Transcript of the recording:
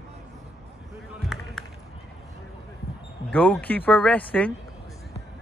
Goalkeeper resting.